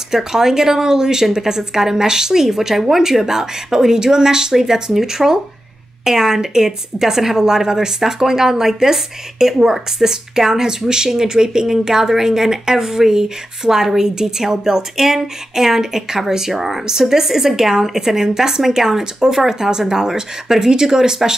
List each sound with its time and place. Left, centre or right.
0.1 s speech: centre